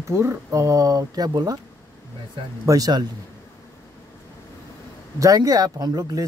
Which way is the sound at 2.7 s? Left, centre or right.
Right.